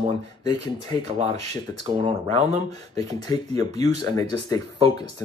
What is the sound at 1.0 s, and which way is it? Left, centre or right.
Speech, right.